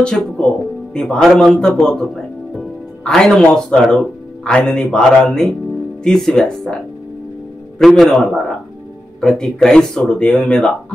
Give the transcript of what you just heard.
చెప్పుకో, నీ భారం అంతా పోతుంది. ఆయన మోస్తాడు, ఆయన నీ భారాన్ని తీసివేస్తాడు. ప్రియమైన వాళ్ళారా, ప్రతి క్రైస్తవుడు దేవుని మీద